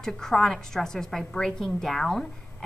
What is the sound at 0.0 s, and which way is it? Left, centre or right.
A woman's voice, centre.